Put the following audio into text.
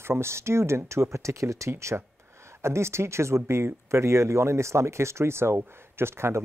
From a student to a particular teacher. And these teachers would be very early on in Islamic history, so just kind of